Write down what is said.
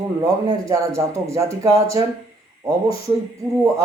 লগ্নের যারা জাতক জাতিকা আছেন অবশ্যই পুরো।